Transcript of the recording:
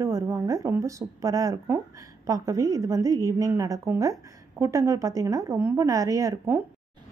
வருவாங்க. ரொம்ப சூப்பராக இருக்கும் பார்க்கவே. இது வந்து ஈவினிங் நடக்குங்க. கூட்டங்கள் பார்த்திங்கன்னா ரொம்ப நிறைய இருக்கும்.